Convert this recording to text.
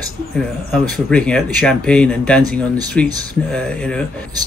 You know, I was for breaking out the champagne and dancing on the streets, you know.